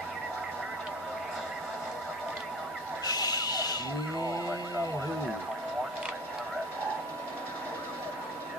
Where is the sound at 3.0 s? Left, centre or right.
Left.